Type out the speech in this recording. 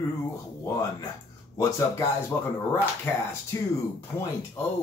1. What's up, guys? Welcome to Rockcast 2.0.